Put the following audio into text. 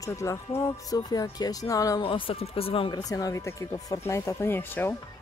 Dla chłopców jakieś, no ale ostatnio pokazywałam Gracjanowi takiego Fortnite'a, to nie chciał.